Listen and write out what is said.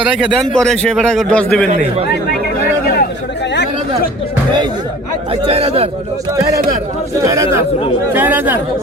রেখে দেন, পরে সে বেটা 10 দিবেন নি। 4000, 4000, 4000, 4000।